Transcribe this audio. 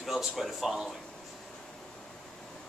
Develops quite a following.